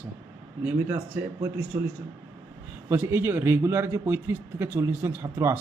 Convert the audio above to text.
নিয়মিত আসছে 35-40 জন। বলছি, এই যে রেগুলার যে 35 থেকে 40 জন ছাত্র আসে।